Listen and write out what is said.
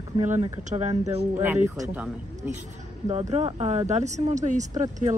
Milene Kačavende u Elitu? Ne bih o tome, ništa. Dobro, a da li si možda ispratila